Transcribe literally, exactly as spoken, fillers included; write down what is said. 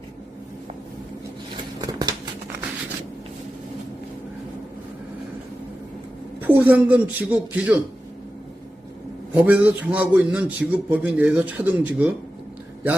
포상금 지급 기준, 법에서 정하고 있는 지급 범위 내에서 차등 지급.